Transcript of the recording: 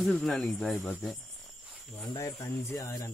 இருக்குண்ணா நீங்கள் பேய் பார்த்து. 2005 6.